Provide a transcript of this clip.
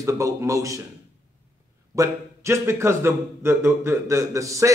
The boat motion. But just because the sail